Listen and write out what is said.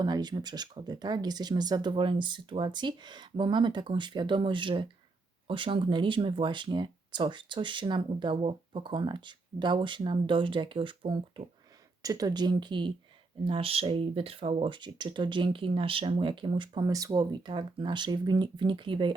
Pokonaliśmy przeszkody, tak? Jesteśmy zadowoleni z sytuacji, bo mamy taką świadomość, że osiągnęliśmy właśnie coś, coś się nam udało pokonać, udało się nam dojść do jakiegoś punktu, czy to dzięki naszej wytrwałości, czy to dzięki naszemu jakiemuś pomysłowi, tak? Naszej wnikliwej